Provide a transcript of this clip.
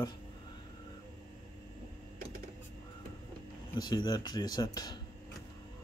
You see that reset.